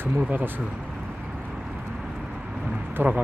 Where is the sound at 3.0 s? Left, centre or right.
Right.